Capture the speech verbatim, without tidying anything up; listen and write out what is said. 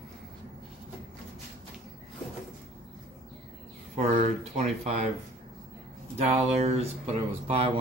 For twenty-five dollars, but it was buy one.